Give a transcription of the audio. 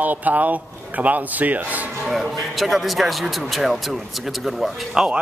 Pow, come out and see us. Yeah. Check out these guys' YouTube channel too. It's a good watch. Oh,